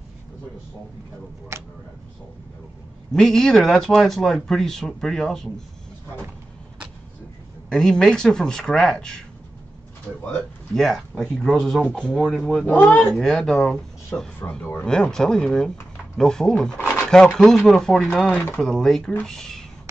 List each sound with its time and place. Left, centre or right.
1.5 s speech: right
3.1 s speech: centre
7.7 s speech: centre
10.7 s speech: centre
12.6 s speech: left
13.1 s speech: centre